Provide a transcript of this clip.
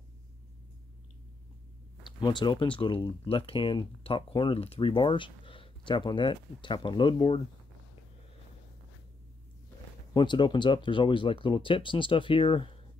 Once it opens, go to left-hand top corner, the three bars. Tap on that, tap on Loadboard. Once it opens up, there's always like little tips and stuff here.